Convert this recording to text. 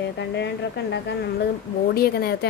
Container truck ഉണ്ടാക്കാൻ നമ്മൾ ബോഡിയൊക്കെ നേരത്തെ.